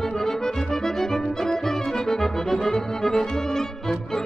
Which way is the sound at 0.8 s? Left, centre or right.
Centre.